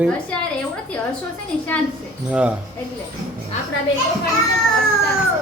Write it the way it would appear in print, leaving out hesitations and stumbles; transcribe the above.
હર્ષ એવું નથી, હર્ષો છે ને શાંત છે. હા. એટલે આપણા બે તોફાની છે ને તો હર્ષ શાંત છે.